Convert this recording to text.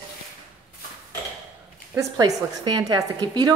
This place looks fantastic. If you